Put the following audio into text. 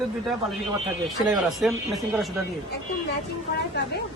দুইটা বালিশ কভার থাকবে, সেলাই করা, সেম ম্যাচিং করা সুতা দিয়ে। একদম ম্যাচিং করাই পাবে।